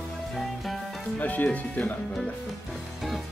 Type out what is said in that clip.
No, she is. She's doing that with her left foot.